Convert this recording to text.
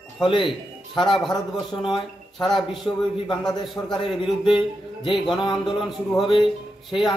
হলে সারা ভারতবর্ষ নয়, সারা বিশ্বব্যাপী বাংলাদেশ সরকারের বিরুদ্ধে যে গণ আন্দোলন শুরু হবে, সেই।